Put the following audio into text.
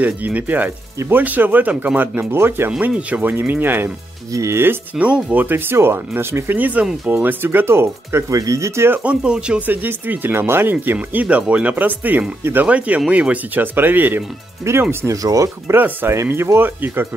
1,5. И больше в этом командном блоке мы ничего не меняем. Есть, ну вот и все, наш механизм полностью готов. Как вы видите, он получился действительно маленьким и довольно простым. И давайте мы его сейчас проверим. Берем снежок, бросаем его, и, как вы